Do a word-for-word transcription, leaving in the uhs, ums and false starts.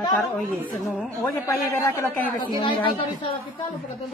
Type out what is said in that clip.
Oye, eso no. Oye, pues ahí es verdad que lo que hay vecino, mira ahí.